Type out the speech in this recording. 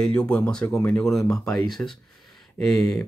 Ello podemos hacer convenio con los demás países.